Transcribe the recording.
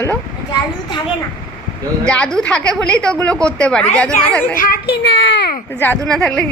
বলো। জাদু থাকে না। জাদু থাকে বলেই তো ওগুলো করতে পারি। জাদু না থাকলে থাকে না। জাদু না থাকলে।